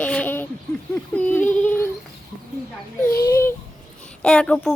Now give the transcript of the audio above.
এরকম।